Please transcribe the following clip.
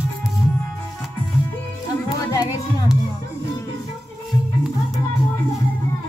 अब हो जाएगा इसी हाथ में।